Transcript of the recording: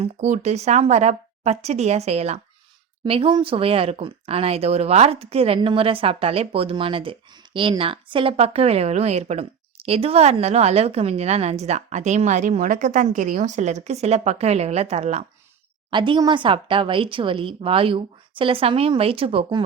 கூட்டு, சாம்பாரா, பச்சடியாக செய்யலாம். மிகவும் சுவையாக இருக்கும். ஆனால் இதை ஒரு வாரத்துக்கு 2 முறை சாப்பிட்டாலே போதுமானது. ஏன்னா சில பக்க விளைவுகளும் ஏற்படும். எதுவாக இருந்தாலும் அளவுக்கு மிஞ்சினா நஞ்சு தான். அதே மாதிரி முடக்கத்தான் கீரையும் சிலருக்கு சில பக்க விளைவுகளை தரலாம். அதிகமாக சாப்பிட்டா வயிற்று வலி, வாயு, சில சமயம் வயிற்றுப்போக்கும்.